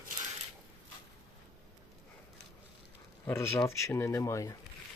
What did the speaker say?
Ржавчини немає.